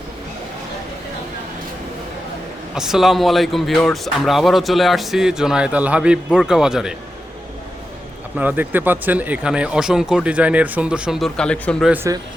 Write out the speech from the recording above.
আসসালামু আলাইকুম ভিউয়ার্স, আমরা আবারও চলে আসছি জোনায়েত আল হাবিব বোরকা বাজারে। আপনারা দেখতে পাচ্ছেন এখানে অসংখ্য ডিজাইনের সুন্দর সুন্দর কালেকশন রয়েছে।